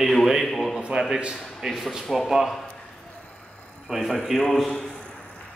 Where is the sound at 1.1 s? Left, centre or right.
Centre.